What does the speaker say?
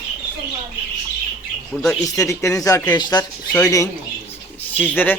Burada istediklerinizi arkadaşlar söyleyin. Sizlere.